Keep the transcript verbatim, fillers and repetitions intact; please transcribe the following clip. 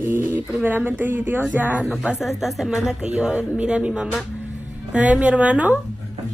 Y primeramente Dios, ya no pasa esta semana que yo mire a mi mamá. También mi hermano.